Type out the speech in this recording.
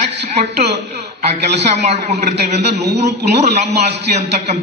Tax ಕೊಟ್ಟು ಆ ಕೆಲಸ ಮಾಡ್ಕೊಂಡಿರ್ತೇವೆ ಅಂದ್ರೆ 100ಕ್ಕೆ 100 ನಮ್ಮ ಆಸ್ತಿ ಅಂತಕ್ಕಂಥ.